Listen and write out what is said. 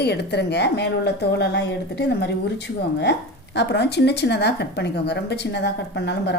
எடுத்துருங்க. மேலே உள்ள தோலெல்லாம் எடுத்துகிட்டு இந்த மாதிரி உரிச்சுக்கோங்க. அப்புறம் சின்ன சின்னதாக கட் பண்ணிக்கோங்க. ரொம்ப சின்னதாக கட் பண்ணாலும்.